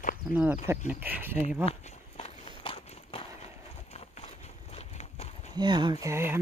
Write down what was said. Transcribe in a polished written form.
Another picnic table. Yeah, okay.